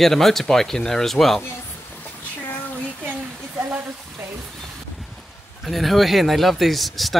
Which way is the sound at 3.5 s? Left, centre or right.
Right.